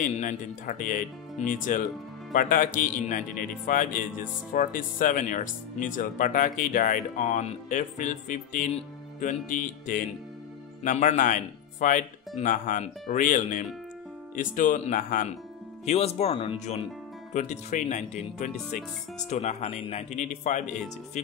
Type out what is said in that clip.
In 1938, Michel Pataki in 1985, ages 47 years. Michel Pataki died on April 15, 2010. Number 9. Fight Nahan, real name Sto Nahan. He was born on June 23, 1926. Sto Nahan in 1985, age